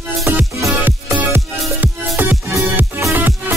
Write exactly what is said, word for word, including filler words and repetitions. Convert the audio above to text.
(no speech)